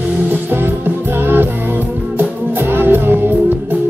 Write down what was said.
Stones are gone, are gone.